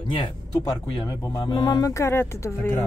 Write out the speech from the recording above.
Nie, tu parkujemy, bo mamy... No mamy karety do wyjęcia.